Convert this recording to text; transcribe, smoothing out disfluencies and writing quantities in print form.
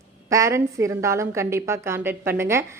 Parents இருந்தாலும் கண்டிப்பாக contact பண்ணுங்கள்.